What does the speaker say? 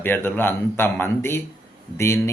అభ్యర్థులు అంతమంది దీన్ని.